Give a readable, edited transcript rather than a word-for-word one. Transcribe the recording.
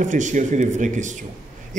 Réfléchir sur les vraies questions.